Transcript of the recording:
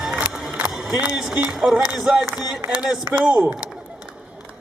Київській організації НСПУ.